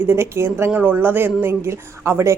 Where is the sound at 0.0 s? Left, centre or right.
Right.